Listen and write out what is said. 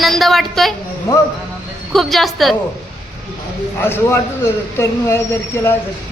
आनंद वाटतोय? मग. खूप जास्त. हो, असं वाटत होतं तरुण वया जर केला.